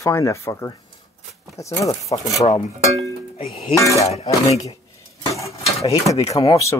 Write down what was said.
Find that fucker. That's another fucking problem. I hate that. I hate that they come off so